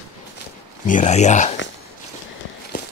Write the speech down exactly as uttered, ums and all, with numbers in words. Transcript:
Mira ya.